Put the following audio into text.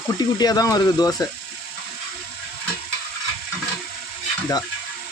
குட்டி குட்டியாக தான் வருது தோசை. இதா.